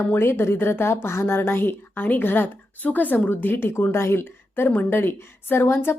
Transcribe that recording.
त्यामुळे दरिद्रता पाहणार नाही आणि घरात सुखसमृद्धी टिकून राहील. तर मंडळी, सर्वांचा.